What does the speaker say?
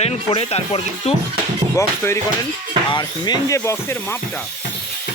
করে তারপর কিন্তু বক্স তৈরি করেন। আর মেন যে বক্সের মাপটা।